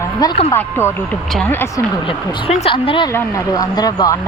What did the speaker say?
Welcome back to our YouTube channel SN Google. Friends, అందరూ ఎలా ఉన్నారు? అందరూ బాగున్నారు.